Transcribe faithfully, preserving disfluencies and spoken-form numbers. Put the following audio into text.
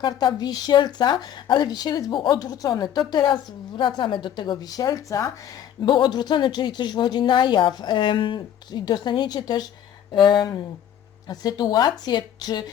Karta wisielca, ale wisielec był odwrócony. To teraz wracamy do tego wisielca. Był odwrócony, czyli coś wychodzi na jaw. I dostaniecie też um, sytuację, czy